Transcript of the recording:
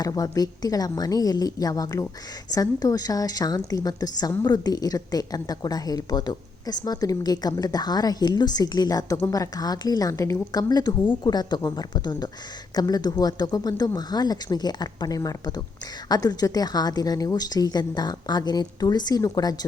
ತರುವ ವ್ಯಕ್ತಿಗಳ ಮನೆಯಲ್ಲಿ ಯಾವಾಗಲೂ ಸಂತೋಷ, ಶಾಂತಿ ಮತ್ತು ಸಮೃದ್ಧಿ ಇರುತ್ತೆ ಅಂತ ಕೂಡ ಹೇಳ್ಬೋದು. ಅಕಸ್ಮಾತ್ ನಿಮಗೆ ಕಮಲದ ಹಾರ ಎಲ್ಲೂ ಸಿಗಲಿಲ್ಲ, ತೊಗೊಂಬರಕ್ಕಾಗಲಿಲ್ಲ ಅಂದರೆ ನೀವು ಕಮಲದ ಹೂವು ಕೂಡ ತೊಗೊಂಬರ್ಬೋದು. ಒಂದು ಕಮಲದ ಹೂವು ತೊಗೊಂಬಂದು ಮಹಾಲಕ್ಷ್ಮಿಗೆ ಅರ್ಪಣೆ ಮಾಡ್ಬೋದು. ಅದ್ರ ಜೊತೆ ಆ ದಿನ ನೀವು ಶ್ರೀಗಂಧ ಹಾಗೆಯೇ ತುಳಸಿನೂ ಕೂಡ.